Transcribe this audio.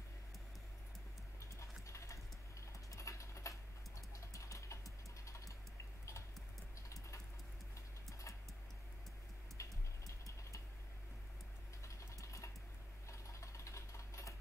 (no speech)